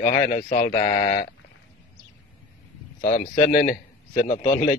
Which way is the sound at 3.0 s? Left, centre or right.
Left.